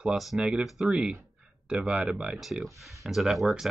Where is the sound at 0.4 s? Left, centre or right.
Centre.